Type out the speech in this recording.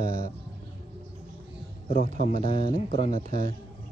រស់ធម្មតាហ្នឹងគ្រាន់តែថា។